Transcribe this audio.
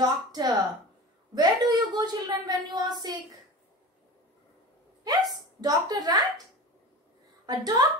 Doctor. Where do you go, children, when you are sick? Yes, doctor, right? A doctor.